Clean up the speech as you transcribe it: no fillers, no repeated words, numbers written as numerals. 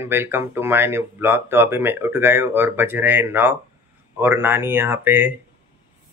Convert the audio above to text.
Welcome to my new blog. तो अभी मैं उठ गया हूँ और बज रहे हैं 9 और नानी यहाँ पे।